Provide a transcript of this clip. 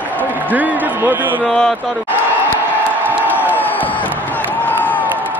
Dude, there's more people than I thought it was.